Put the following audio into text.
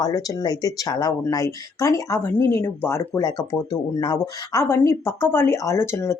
ఆలోచనలు అయితే చాలా ఉన్నాయి. కానీ అవన్నీ నేను వాడుకోలేకపోతూ ఉన్నావు. అవన్నీ పక్క వాళ్ళ ఆలోచనలు.